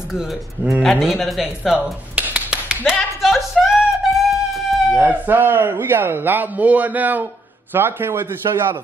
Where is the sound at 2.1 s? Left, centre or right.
Centre.